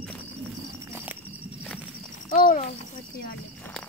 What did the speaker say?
Oh no, voy a tirarle.